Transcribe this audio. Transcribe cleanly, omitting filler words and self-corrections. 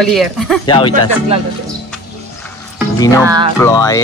Ia uitați. Vine o ploaie.